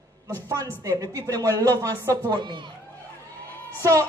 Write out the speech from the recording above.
My fans them, the people them will love and support me. So.